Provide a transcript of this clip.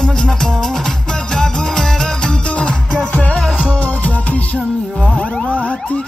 समझ न पाऊं मैं जागूं मेरे बिन तू कैसे सो जाती शनिवार राती।